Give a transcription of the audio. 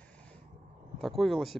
Такой велосипед.